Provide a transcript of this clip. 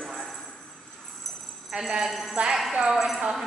And then let go and tell him.